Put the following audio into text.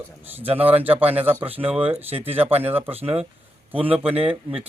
जनावरांच्या पाण्याचा प्रश्न व शेतीच्या पाण्याचा प्रश्न पूर्णपणे मिटला.